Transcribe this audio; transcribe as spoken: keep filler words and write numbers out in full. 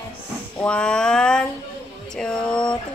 One, two, three.